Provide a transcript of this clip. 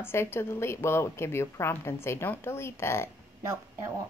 Save to delete. Well, it will give you a prompt and say, don't delete that. Nope, it won't.